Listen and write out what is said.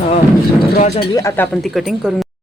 Draw झाली. आता आपण ती कटिंग करून.